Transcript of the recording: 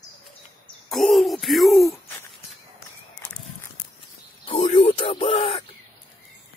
Колу пью, курю табак.